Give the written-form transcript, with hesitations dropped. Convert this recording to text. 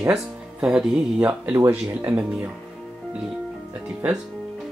الجهاز. فهذه هي الواجهة الأمامية للتلفاز.